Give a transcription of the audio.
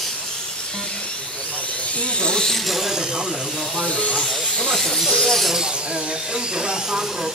B 組、C 組咧就跑兩個 final 啊，咁啊成績咧就 A 組啦三個。